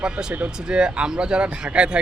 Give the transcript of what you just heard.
ব্যাপারটা সেটা হচ্ছে যে আমরা যারা ঢাকায় থাকি।